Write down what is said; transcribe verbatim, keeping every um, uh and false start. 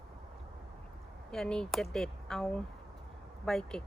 ยานีจะเด็ดเอา ใบเก